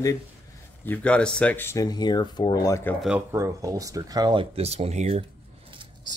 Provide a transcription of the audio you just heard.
You've got a section in here for like a Velcro holster, kind of like this one here.